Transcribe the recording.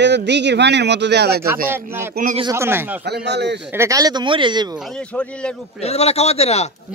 এটা তো দিঘির পানির মতো দেওয়া যাইতেছে, কোনো কিছু তো নাই। এটা কালে তো মরে যাইবো। খালি শরীরের উপরে। খাওয়া দে না।